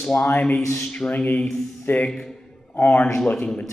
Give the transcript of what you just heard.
Slimy, stringy, thick, orange-looking material.